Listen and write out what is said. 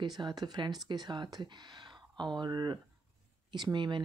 के साथ, फ्रेंड्स के साथ। और इसमें मैंने।